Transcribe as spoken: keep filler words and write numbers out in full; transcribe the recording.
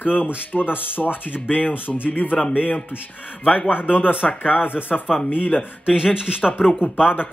Toda sorte de bênção, de livramentos. Vai guardando essa casa, essa família. Tem gente que está preocupada.